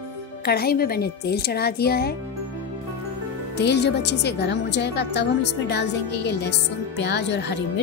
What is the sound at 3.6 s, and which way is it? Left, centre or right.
Speech, left.